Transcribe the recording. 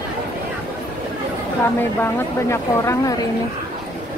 Ramai banget, banyak orang hari ini.